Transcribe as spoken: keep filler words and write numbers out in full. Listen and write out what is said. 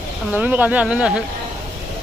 नवीन गाणे आलेले आहे.